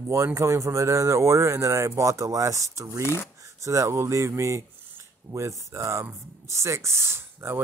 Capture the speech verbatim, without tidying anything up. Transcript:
One coming from another order, and then I bought the last three, so that will leave me with um, six. That